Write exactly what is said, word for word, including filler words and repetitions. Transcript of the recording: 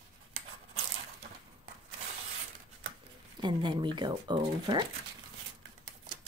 And then we go over.